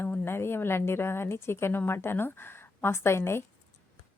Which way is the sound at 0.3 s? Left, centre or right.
Left.